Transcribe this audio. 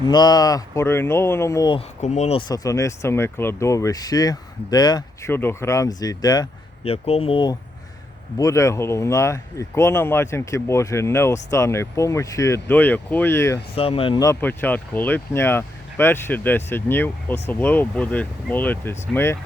На поруйнованому комуносатанистами кладовищі, де чудохрам зійде, в якому буде головна ікона Матінки Божої Неустанної помочі, до якої саме на початку липня перші 10 днів особливо буде молитись ми.